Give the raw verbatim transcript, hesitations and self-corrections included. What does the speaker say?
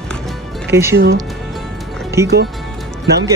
कैसे हो? ठीक हो? नाम क्या?